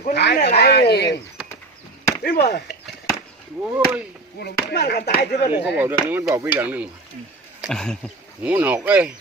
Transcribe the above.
คนนั้นได้หลายเลย นี่บ่ โอ้ย มันก็ตายสิบ่ เขาบอกเรื่องนึง มันบอกไปเรื่องหนึ่ง หูหนวกเอ้ย